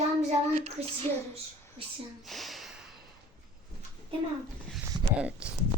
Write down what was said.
Zaman kısıyoruz ışığını. Değil mi abla? Evet.